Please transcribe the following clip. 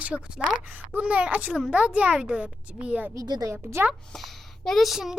Başka kutular. Bunların açılımını da diğer videoda yapacağım. Ve de şimdi.